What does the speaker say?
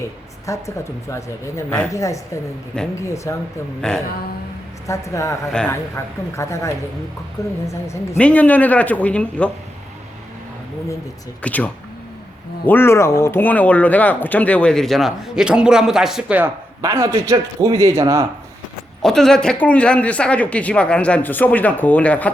스타트가 좀 좋아져요. 왜냐면 날개가 있을 때는 이게 공기의 저항 때문에 스타트가 가다가 아니 가끔 가다가 이제 울컥 끄는 현상이 생길 수 몇 년 전에 달았죠, 고객님? 이거? 아, 5년 됐지. 그쵸? 원로라고, 동원의 원로. 내가 고참 대우해드리잖아. 이게 정보를 한번 다시 쓸 거야. 많은 것도 진짜 도움이 되잖아. 어떤 사람 댓글 올린 사람들이 싸가지 없게 지금 하는 사람 써보지도 않고 내가.